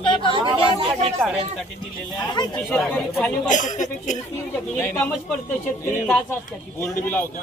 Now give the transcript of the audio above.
शेतकऱ्यांसाठी दिलेल्या. तुमची शेतकरी खाली बसतात, त्यापेक्षा इथे येऊ द्या की. रिकामच पडतं, शेतकरी तास असतात. बोर्ड बी लावतो.